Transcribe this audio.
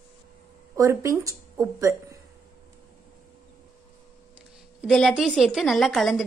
ஒரு பிஞ்ச் உப்பு. இது எல்லாத்தையும் சேர்த்து நல்லா கலந்து.